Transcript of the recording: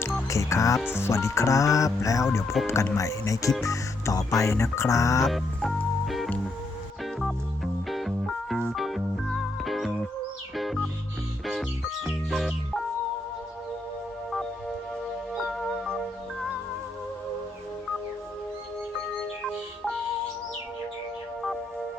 โอเคครับ สวัสดีครับ แล้วเดี๋ยวพบกันใหม่ในคลิปต่อไปนะครับ